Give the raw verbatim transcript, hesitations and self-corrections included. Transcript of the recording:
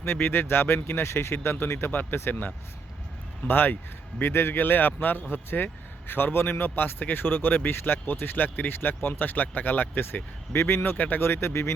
আপনি বিদেশ যাবেন কিনা সেই সিদ্ধান্ত নিতে পারতেছেন না। ভাই, বিদেশ গেলে আপনার হচ্ছে সর্বনিম্ন পাঁচ থেকে শুরু করে বিশ লাখ, পঁচিশ লাখ, তিরিশ লাখ, পঞ্চাশ লাখ টাকা লাগতেছে বিভিন্ন ক্যাটাগরিতে বিভিন্ন।